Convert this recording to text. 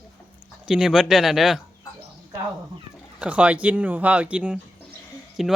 กินให้เบิดเด้อน่ะเด้อ ค่อยๆกิน บ่ฟ้าวกิน กินไ